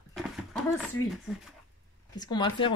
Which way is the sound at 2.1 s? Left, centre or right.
Centre.